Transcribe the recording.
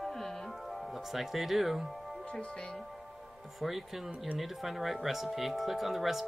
Looks like they do. Interesting. Before you can, you'll need to find the right recipe. Click on the recipe.